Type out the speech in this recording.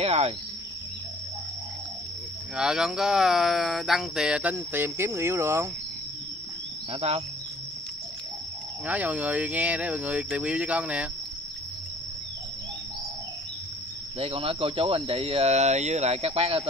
Rồi. Rồi con có đăng tin tìm kiếm người yêu được không? Hả tao? Nói cho mọi người nghe để mọi người tìm yêu cho con nè. Để con nói cô chú anh chị với lại các bác.